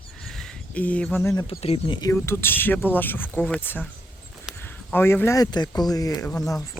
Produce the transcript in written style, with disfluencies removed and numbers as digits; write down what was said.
І вони не потрібні. І отут ще була шовковиця. А уявляєте, коли вона